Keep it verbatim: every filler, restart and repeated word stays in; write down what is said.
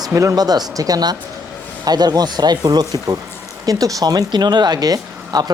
মিলন brothers, ঠিকানা হায়দারগঞ্জ, রায়পুর, লক্ষ্মীপুর। কিন্তু সমেন কিননের আগে আপনারা।